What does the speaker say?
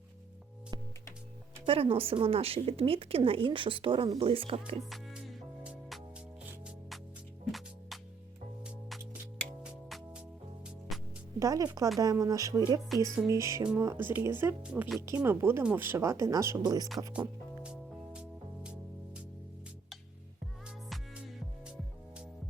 Переносимо наші відмітки на іншу сторону блискавки. Далі вкладаємо наш виріб і суміщуємо зрізи, в які ми будемо вшивати нашу блискавку.